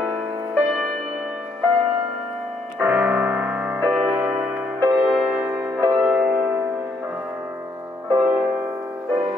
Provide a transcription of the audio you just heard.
(no speech)